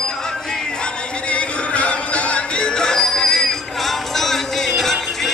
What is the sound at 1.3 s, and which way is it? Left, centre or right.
Music, left.